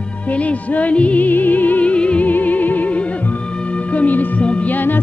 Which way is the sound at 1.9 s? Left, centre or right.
Left.